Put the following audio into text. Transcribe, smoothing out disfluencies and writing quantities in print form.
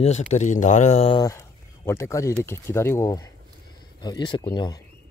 이 녀석들이 날아올 때까지 이렇게 기다리고 있었군요.